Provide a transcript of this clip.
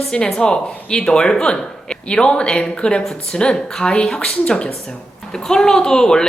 씬에서 이 넓은 이런 ankle의 부츠는 가히 혁신적이었어요. 컬러도 원래